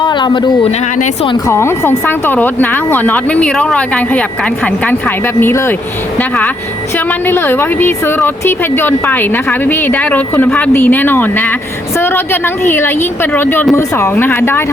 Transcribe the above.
เรามาดูนะคะในส่วนของโครงสร้างตัวรถนะ หัวน็อตไม่มีร่องรอยการขยับการขันการไขแบบนี้เลยนะคะ เชื่อมั่นได้เลยว่าพี่ๆซื้อรถที่เพชรยนต์ไปนะคะ พี่ๆได้รถคุณภาพดีแน่นอนนะซื้อรถยนต์ทั้งทีและยิ่งเป็นรถยนต์มือสองนะคะ ได้